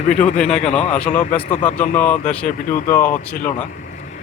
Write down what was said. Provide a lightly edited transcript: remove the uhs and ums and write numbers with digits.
Video দেই না কেন, আসলে ব্যস্ততার জন্য দেশে ভিডিও দেওয়া হচ্ছিল না।